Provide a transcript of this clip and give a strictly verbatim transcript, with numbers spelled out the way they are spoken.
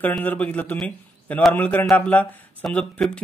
Current जर बघितलं तुम्ही तर नॉर्मल करंट आपला समजा फिफ्टीन.